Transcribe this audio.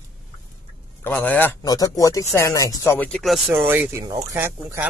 Các bạn thấy không? Nội thất của chiếc xe này so với chiếc Luxury thì nó khác cũng khá.